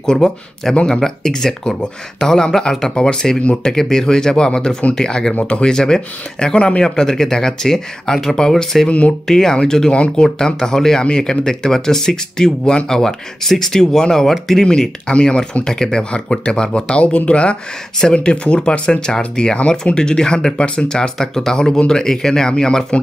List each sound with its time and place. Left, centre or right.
0.0 s speech: centre
9.9 s speech: left
10.2 s speech: centre